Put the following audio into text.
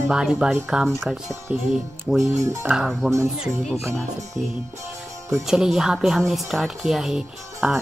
बारी बारी काम कर सकते हैं, वही वुमेन्स जो है वो बना सकते हैं। तो चलिए यहाँ पे हमने स्टार्ट किया है।